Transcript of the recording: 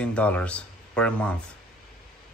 $15 per month.